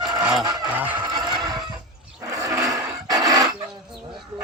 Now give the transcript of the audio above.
હા. હા.